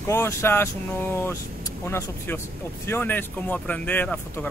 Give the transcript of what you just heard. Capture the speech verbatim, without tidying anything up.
Cosas, unos, unas opciones, cómo aprender a fotografiar.